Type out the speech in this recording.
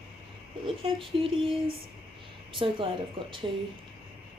But look how cute he is. I'm so glad I've got two.